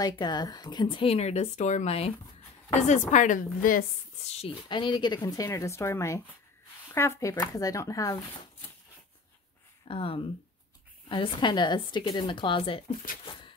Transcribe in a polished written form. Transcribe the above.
Like a container to store my, this is part of this sheet. I need to get a container to store my craft paper because I don't have, I just kind of stick it in the closet.